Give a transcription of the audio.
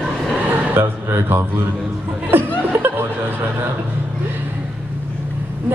That was a very convoluted answer. I apologize right now.